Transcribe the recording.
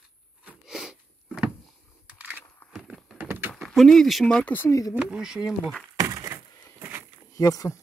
Bu neydi şimdi, markası neydi bunun? Bu şeyin bu. Yafın.